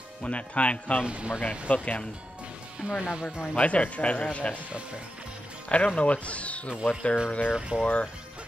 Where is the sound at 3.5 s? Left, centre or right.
Left.